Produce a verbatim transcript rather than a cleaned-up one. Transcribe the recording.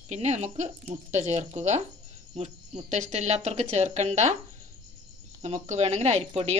പിന്നെ നമുക്ക് മുട്ട ചേർക്കുക. മുട്ട ഇഷ്ടമില്ലാത്തവർക്ക് ചേർക്കണ്ട. നമുക്ക് വേണമെങ്കിൽ അരിപ്പൊടിയോ.